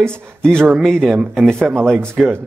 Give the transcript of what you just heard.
These are a medium and they fit my legs good.